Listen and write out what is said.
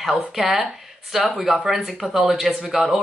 Healthcare stuff. We got forensic pathologists, we got